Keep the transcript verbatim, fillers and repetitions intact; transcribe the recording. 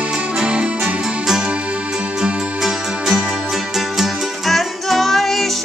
And I